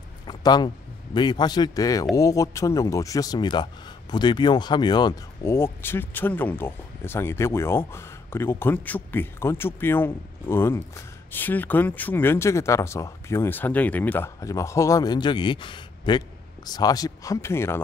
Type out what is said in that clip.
땅 매입하실 때 5억 5천 정도 주셨습니다. 부대 비용 하면 5억 7천 정도 예상이 되고요. 그리고 건축비용은 실건축 면적에 따라서 비용이 산정이 됩니다. 하지만 허가 면적이 141평이라.